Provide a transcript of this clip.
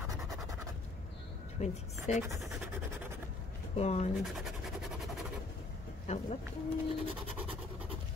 26, 1, 11.